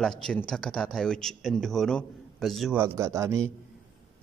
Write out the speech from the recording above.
ችን ተከታታዮች እንዲሆኑ በዚሁ አጋጣሚ።